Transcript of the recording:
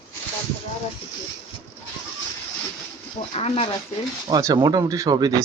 তারপরে আর আছে কি? ও আনার আছে। ও আচ্ছা, মোটামুটি সবই।